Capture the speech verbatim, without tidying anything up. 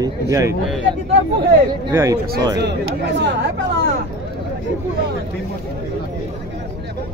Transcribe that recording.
Vê aí. Vê aí, pessoal. Vai pra lá.